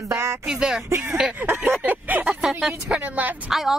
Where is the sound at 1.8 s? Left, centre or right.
Right.